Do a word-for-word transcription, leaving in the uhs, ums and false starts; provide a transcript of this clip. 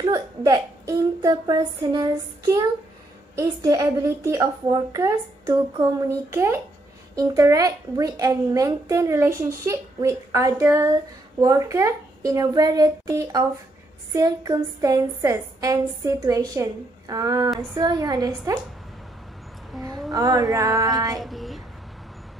That interpersonal skill is the ability of workers to communicate, interact with and maintain relationship with other workers in a variety of circumstances and situations. Ah, so you understand? Oh, Alright. I get it.